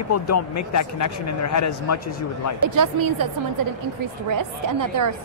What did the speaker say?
People don't make that connection in their head as much as you would like. It just means that someone's at an increased risk and that there are